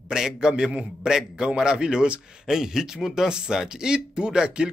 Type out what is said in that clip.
Brega mesmo, um bregão maravilhoso, em ritmo dançante. E tudo aquilo.